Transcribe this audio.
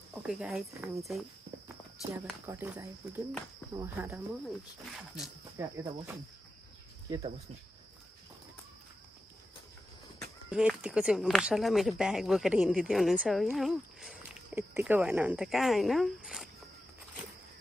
Okay guys, हामी चाहिँ चियाबारी कटेज आइपुग्यौँ। उहाँ र म। यता बस्नु, यता बस्नु। यत्तिको चाहिँ हुनुपर्छ ल। मेरो ब्याग बोकेर हिँडिदिँदै हुनुहुन्छ हो यहाँ हो। यत्तिको भएन भने त कहाँ होइन।